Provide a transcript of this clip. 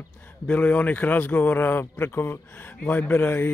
Bilo je onih razgovora preko Vibera i